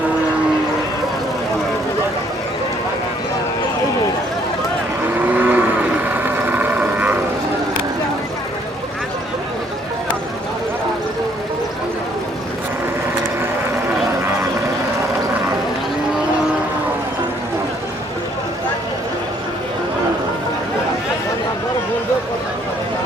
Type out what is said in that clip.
(no speech)